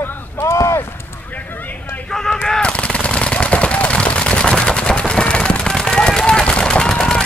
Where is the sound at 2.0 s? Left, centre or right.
Centre.